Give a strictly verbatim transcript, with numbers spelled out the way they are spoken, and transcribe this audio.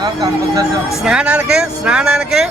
స్నానానికి స్నానానికి.